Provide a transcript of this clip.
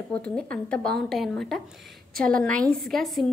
సరిపోతుంది, అంత బాగుంటాయి అన్నమాట. చాలా నైస్గా.